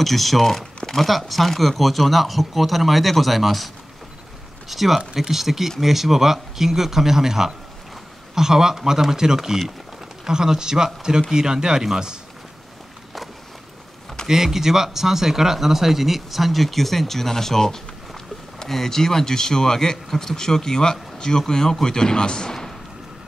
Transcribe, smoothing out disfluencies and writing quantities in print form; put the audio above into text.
10勝、また3区が好調な北港樽前でございます。父は歴史的名種牡馬キングカメハメハ、母はマダムチェロキー、母の父はチェロキーランであります。現役時は3歳から7歳時に39戦17勝、G110 勝を挙げ、獲得賞金は10億円を超えております。